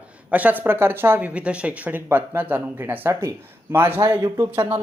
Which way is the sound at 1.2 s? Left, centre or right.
Right.